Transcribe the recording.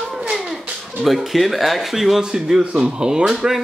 The kid actually wants to do some homework right